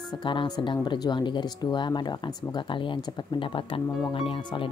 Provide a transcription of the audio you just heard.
Sekarang sedang berjuang di garis dua. Mak doakan semoga kalian cepat mendapatkan momongan yang soleh.